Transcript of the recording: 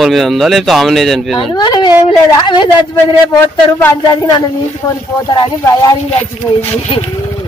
మీద ఉందా లేకపోతే ఆమెనే చనిపోయిందా? అనుమానం ఏమి లేదు, ఆమె చచ్చిపోయింది. రేపు వస్తారు పంచాయతీకి నన్ను తీసుకొని పోతారని భయానికి చచ్చిపోయింది.